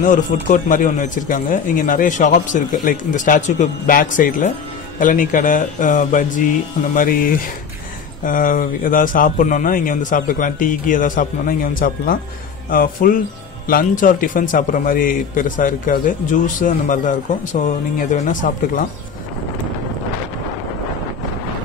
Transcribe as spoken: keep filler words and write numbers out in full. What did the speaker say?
ஒரு food court மாதிரி ஒன்று வச்சுருக்காங்க. இங்கே நிறைய ஷாப்ஸ் இருக்குது. லைக் இந்த ஸ்டாச்சுக்கு பேக் சைடில் இளநீ கடை, பஜ்ஜி அந்த மாதிரி ஏதாவது சாப்பிட்ணுன்னா இங்கே வந்து சாப்பிட்டுக்கலாம். டீ கீ ஏதாவது சாப்பிட்ணுன்னா இங்கே வந்து சாப்பிட்லாம். Full lunch R tiffin சாப்பிட்ற மாதிரி பெருசாக இருக்காது. ஜூஸு அந்த மாதிரி தான் இருக்கும். ஸோ நீங்கள் எது வேணால் சாப்பிட்டுக்கலாம்.